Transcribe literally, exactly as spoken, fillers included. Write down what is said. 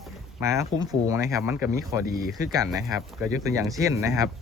มาคุ้มฝูงนะครับ มันก็มีข้อดีคือกันนะครับ ก็ยกตัวอย่างเช่นนะครับ